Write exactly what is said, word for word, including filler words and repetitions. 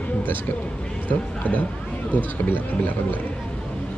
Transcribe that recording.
Tapos ka. Ito, kada. Ito, tapos kabila, kabila, kabila.